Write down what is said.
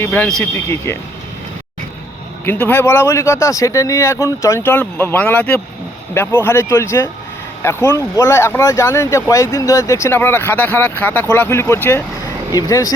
ইব্রাহিম সিদ্দিকীকে। কিন্তু ভাই বলা বলি কথা, সেটা নিয়ে এখন চঞ্চল বাংলাতে ব্যাপক হারে চলছে। এখন বলা আপনারা জানেন যে কয়েকদিন ধরে দেখছেন আপনারা খাতা খোলাখুলি করছে। ইব্রাহিম।